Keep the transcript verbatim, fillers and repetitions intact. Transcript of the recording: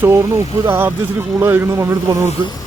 ചോറിന് ഉപ്പ് ആദ്യം ഇച്ചിരി കൂടുതൽ കഴിക്കുന്നത് മമ്മിയെടുത്ത് പറഞ്ഞു കൊടുത്ത്.